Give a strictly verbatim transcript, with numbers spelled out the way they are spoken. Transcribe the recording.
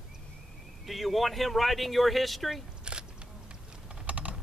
Do you want him writing your history?